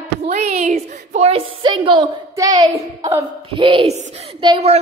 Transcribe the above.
Please, for a single day of peace. They were